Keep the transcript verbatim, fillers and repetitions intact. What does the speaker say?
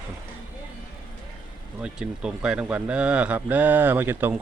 มากินต้มไก่น้ำกันเด้อครับเด้อมากินต้ม